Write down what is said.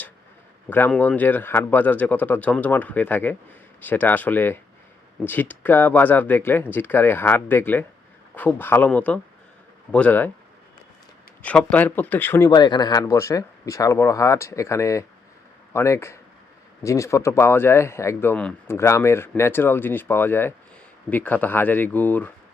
গ্রামগঞ্জের হাট বাজার যে কতটা জমজমাট হয়ে থাকে সেটা আসলে ঝিটকা বাজার দেখলে, ঝিটকার এই হাট দেখলে খুব ভালো মতো বোঝা যায়। সপ্তাহের প্রত্যেক শনিবার এখানে হাট বসে, বিশাল বড় হাট। এখানে অনেক জিনিসপত্র পাওয়া যায়, একদম গ্রামের ন্যাচারাল জিনিস পাওয়া যায়, বিখ্যাত হাজারি গুড়।